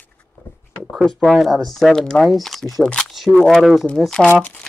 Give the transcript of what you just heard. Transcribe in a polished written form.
Kris Bryant out of 7, nice. You should have 2 autos in this half.